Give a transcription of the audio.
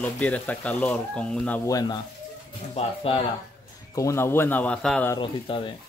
Los viera esta calor con una buena basada. Con una buena basada, Rosita, de.